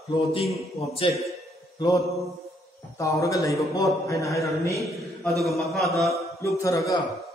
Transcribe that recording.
Floating object, float ꯇꯥꯎꯔꯒ ꯂꯩꯕ ꯄꯣꯠ ꯍꯥꯏꯅ ꯍꯥꯏꯔꯒꯅꯤ꯫ ꯑꯗꯨꯒ ꯃꯈꯥꯗ ꯂꯨꯞꯊꯔꯒ꯫